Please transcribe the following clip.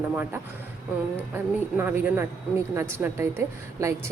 అన్నమాట. నా వీడియో మీకు నచ్చినట్టయితే లైక్.